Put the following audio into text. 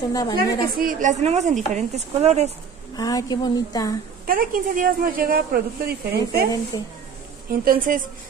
Una bañera. Claro que sí, las tenemos en diferentes colores. Ay, qué bonita. Cada 15 días nos llega producto diferente. Diferente. Entonces,